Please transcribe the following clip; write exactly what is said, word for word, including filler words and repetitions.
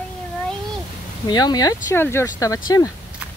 میا میا چی حال جور شده بچه ما؟